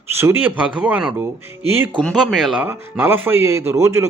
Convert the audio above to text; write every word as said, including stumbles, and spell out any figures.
సూర్య భగవానుడు ఈ కుంభమేళ నలభై ఐదు రోజులు.